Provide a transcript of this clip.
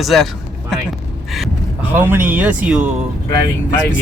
Sir? Fine. How many years you Driving? 5.